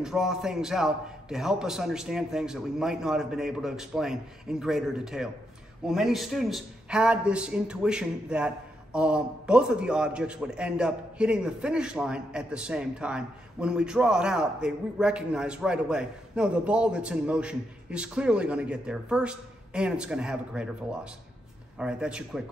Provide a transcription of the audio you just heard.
Draw things out to help us understand things that we might not have been able to explain in greater detail. Well, many students had this intuition that both of the objects would end up hitting the finish line at the same time. When we draw it out, they recognize right away, no, the ball that's in motion is clearly going to get there first, and it's going to have a greater velocity. All right, that's your quick.